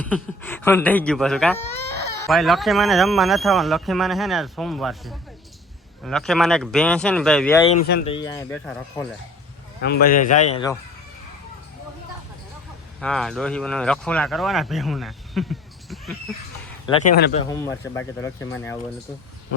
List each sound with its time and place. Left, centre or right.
0.0 s speech: centre
7.7 s a man's voice: left
8.1 s speech: centre
9.8 s a man's voice: left
13.0 s speech: centre
16.8 s a man's voice: centre
17.2 s a man's voice: left
17.5 s speech: centre